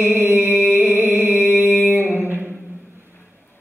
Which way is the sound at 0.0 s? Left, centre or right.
Right.